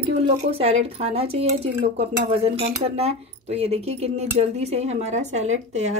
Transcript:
क्योंकि उन लोग को सैलेड खाना चाहिए जिन लोग को अपना वज़न कम करना है। तो ये देखिए कितनी जल्दी से ही हमारा सैलेड तैयार।